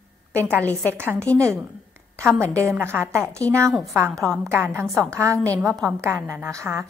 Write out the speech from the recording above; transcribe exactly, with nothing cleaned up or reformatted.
เป็นการรีเซ็ตครั้งที่ หนึ่ง ทำเหมือนเดิมนะคะ แตะที่หน้าหูฟังพร้อมกันทั้งสองข้างเน้นว่าพร้อมกันนะนะคะ